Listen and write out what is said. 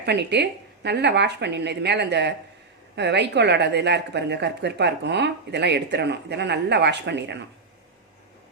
பண்ணிவிட்டு நல்லா வாஷ் பண்ணிடணும். இது மேலே அந்த வைக்கோலோட இதெல்லாம் இருக்குது பாருங்கள், கருப்பு கருப்பாக இருக்கும். இதெல்லாம் எடுத்துடணும். இதெல்லாம் நல்லா வாஷ் பண்ணிடணும்.